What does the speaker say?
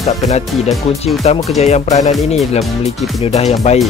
Tak penalti dan kunci utama kejayaan peranan ini adalah memiliki penyudah yang baik.